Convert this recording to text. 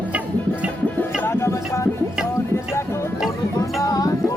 লাগাব শাড়ি ঘরে দেখো।